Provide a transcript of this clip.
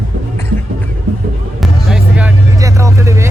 Guys, ಈಗ DJ ಹತ್ರ ಹೋಗ್ತಿದೀವಿ.